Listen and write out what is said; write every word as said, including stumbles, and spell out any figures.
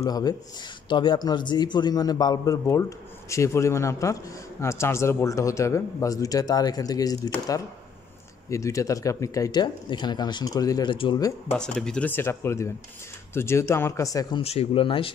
হবে। তবে আপনার যেই পরিমাণে বাল্বের বোল্ট সেই পরিমাণে আপনার চার্জারের বোল্টটা হতে হবে। বাস দুইটা তার এখান থেকে, এই যে দুইটা তার, এই দুইটা তারকে আপনি কাইটা এখানে কানেকশন করে দিলে এটা জ্বলবে, বাস এটা ভিতরে সেট আপ করে দিবেন। তো যেহেতু আমার কাছে এখন সেগুলো নাই।